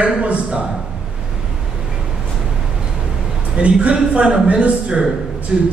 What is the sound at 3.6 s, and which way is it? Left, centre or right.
A man's voice, right.